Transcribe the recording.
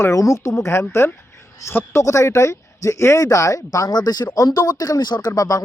অমুক তুমুক হ্যান ত্যান। সত্য কথা এটাই যে এই দায় বাংলাদেশের অন্তর্বর্তীকালীন সরকার বা।